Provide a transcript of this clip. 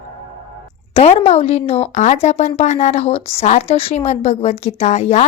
तर माऊलींनो, आज आपण पाहणार आहोत सार्थ श्रीमद भगवद्गीता या.